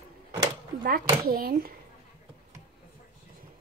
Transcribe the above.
Back in.